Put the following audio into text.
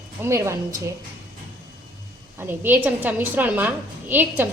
ઉમેરવાનું છે અને 2 ચમચા મિશ્રણમાં 1 ચમચો.